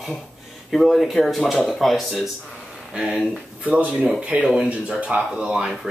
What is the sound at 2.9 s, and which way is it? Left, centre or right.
Speech, centre.